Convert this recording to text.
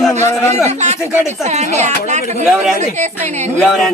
Visiting card ఇస్తా, తీసుకో. నువ్వెవరేంది? నువ్వెవరేంది?